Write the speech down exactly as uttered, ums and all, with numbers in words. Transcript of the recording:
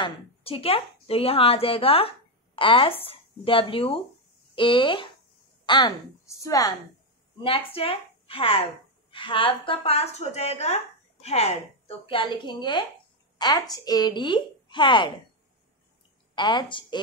ठीक है, तो यहाँ आ जाएगा S W A M, swam. Next है have. Have का पास्ट हो जाएगा हैड, तो क्या लिखेंगे? H A D had, H A.